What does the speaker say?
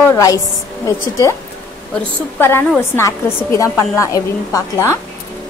Rice வச்சுட்டு ஒரு சூப்பரான ஒரு ஸ்நாக் ரெசிபி தான் பண்ணலாம். எப்படின்னு பார்க்கலாம்.